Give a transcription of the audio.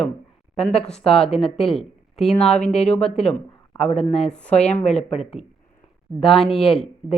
പെന്തക്കുസ്താ ദിനത്തിൽ തീനാവിന്റെ രൂപത്തിലും അവിടുന്ന് സ്വയം വെളിപ്പെടുത്തി. ദാനിയേൽ.